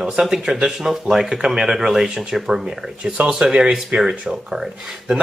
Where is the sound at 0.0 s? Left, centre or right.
Centre.